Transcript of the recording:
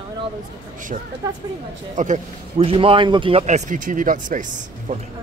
In all those different ways. Sure. But that's pretty much it. Okay. Would you mind looking up sptv.space for me?